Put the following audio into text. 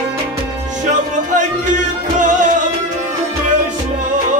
شب اکی خواب۔